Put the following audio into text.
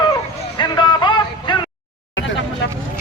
జిందాబాద్.